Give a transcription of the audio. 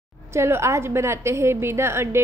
चलो आज बनाते हैं बिना अंडे।